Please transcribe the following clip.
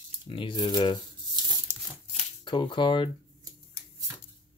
And these are the code card.